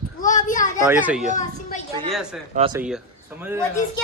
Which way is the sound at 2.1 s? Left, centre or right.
Centre.